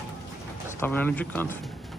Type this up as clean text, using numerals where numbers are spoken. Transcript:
Você tava olhando de canto, filho.